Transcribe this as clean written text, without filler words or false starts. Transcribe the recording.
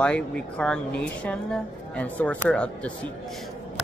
Reincarnation and Sorcerer of Deceit.